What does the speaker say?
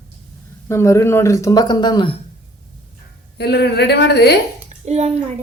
ನಮ್ಮ ಅರಿವಿ ನೋಡ್ರಿ, ತುಂಬ ಕಂದಾನ. ಎಲ್ಲರೂ ರೆಡಿ ಮಾಡಿದಿ? ಇಲ್ಲೊಂದು ಮಾಡಿ.